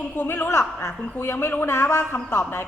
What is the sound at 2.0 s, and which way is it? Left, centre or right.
Speech, left.